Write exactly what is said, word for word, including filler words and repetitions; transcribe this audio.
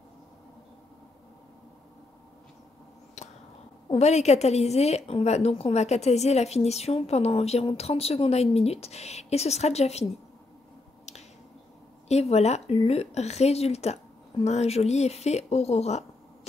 On va les catalyser, on va, donc on va catalyser la finition pendant environ trente secondes à une minute et ce sera déjà fini. Et voilà le résultat. On a un joli effet aurora.